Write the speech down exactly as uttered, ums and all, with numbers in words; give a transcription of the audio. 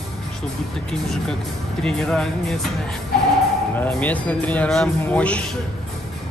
Чтобы быть такими же, как тренера местные. Да, местные тренера мощь.